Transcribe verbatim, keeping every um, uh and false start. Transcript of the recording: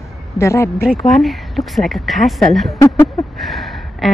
The red brick one looks like a castle.